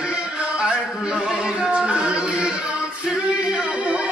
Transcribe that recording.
I belong to you.